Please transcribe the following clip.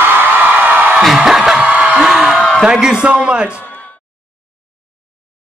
Thank you so much.